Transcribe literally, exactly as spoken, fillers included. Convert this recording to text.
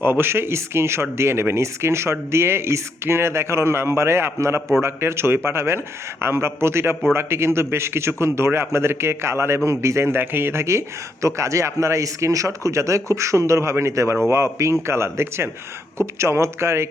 অবশ্যই স্ক্রিনশট দিয়ে নেবেন। স্ক্রিনশট দিয়ে স্ক্রিনে দেখানো নাম্বারে আপনারা প্রোডাক্টের ছবি পাঠাবেন। আমরা প্রতিটা প্রোডাক্টই কিন্তু বেশ কিছুক্ষণ ধরে আপনাদেরকে কালার এবং ডিজাইন দেখিয়ে থাকি। তো কাজে আপনারা স্ক্রিনশট খুব যাতে খুব সুন্দরভাবে নিতে পারেন। Wow, pink colour দেখছেন, খুব চমৎকার।